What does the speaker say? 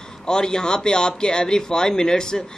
और यहाँ पे आपके एवरी 5 मिनट्स।